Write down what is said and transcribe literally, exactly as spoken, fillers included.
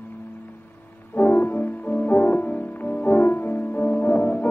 (no speech)